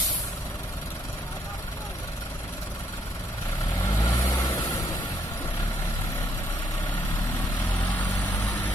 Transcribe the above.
(no speech)